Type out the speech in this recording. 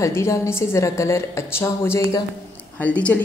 हल्दी डालने से ज़रा कलर अच्छा हो जाएगा। हल्दी चली।